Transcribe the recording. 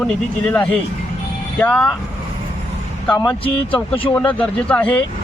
निधी दिलेला आहे त्या कामांची चौकशी होणं गरजेचं आहे.